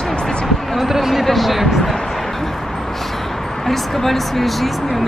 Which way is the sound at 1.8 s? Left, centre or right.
Centre.